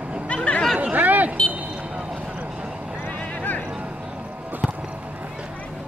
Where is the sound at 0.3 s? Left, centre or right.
Left.